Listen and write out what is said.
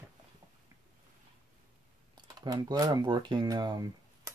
But I'm glad I'm working.